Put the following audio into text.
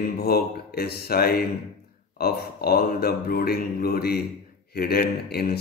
Invoked a sign of all the brooding glory hidden in.